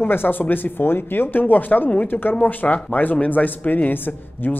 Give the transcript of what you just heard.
Conversar sobre esse fone que eu tenho gostado muito e eu quero mostrar mais ou menos a experiência de usar.